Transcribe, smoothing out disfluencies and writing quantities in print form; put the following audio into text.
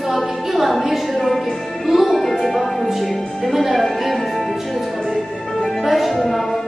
Високі, і лани широкі, луки ті пахучі, де ми народились, вчились ходити, де вперше лунало.